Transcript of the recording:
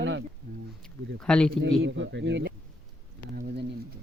ખાલી થઈ ગઈ.